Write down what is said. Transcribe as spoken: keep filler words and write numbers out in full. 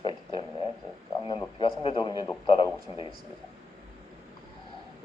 있기 때문에 깎는 높이가 상대적으로 굉장히 높다라고 보시면 되겠습니다.